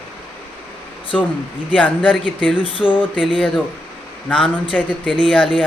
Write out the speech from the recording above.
So ఇది అందరికీ తెలుసో తెలియదో, నా నుంచి అయితే తెలియాలి.